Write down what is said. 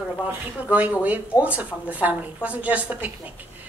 About people going away also from the family. It wasn't just the picnic.